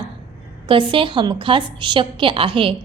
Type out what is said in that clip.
कसे हमखास शक्य आहे.